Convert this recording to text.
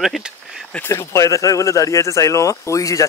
Right, ভয় দেখাবে বলে দাঁড়িয়ে আছে সাহিল মামা। ওই যে।